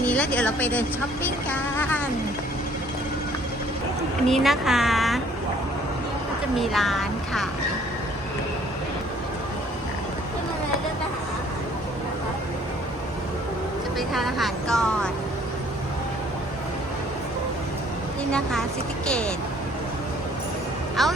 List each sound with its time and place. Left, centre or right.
0.0 s speech: centre
4.3 s speech: centre
6.6 s speech: centre
14.1 s speech: centre
18.3 s speech: centre
21.0 s speech: centre